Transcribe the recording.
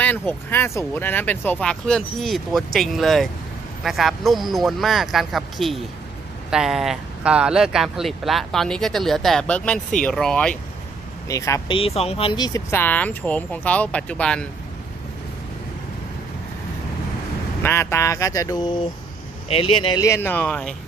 น650 อันนั้นเป็นโซฟาเคลื่อนที่ตัวจริงเลย นะครับ นุ่มนวลมากการขับขี่ แต่ เลิกการผลิตไปแล้ว ตอนนี้ก็จะเหลือแต่Burgman 400 นี่ครับ ปี 2023 โฉมของเขาปัจจุบัน หน้าตาก็จะดู เอเลี่ยนเอเลี่ยนหน่อย